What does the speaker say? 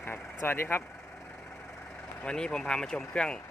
ครับ สวัสดีครับ วันนี้ผมพามาชมเครื่อง